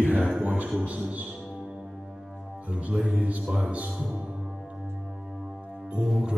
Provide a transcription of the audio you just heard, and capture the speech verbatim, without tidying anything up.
Have white horses and ladies by the score, all.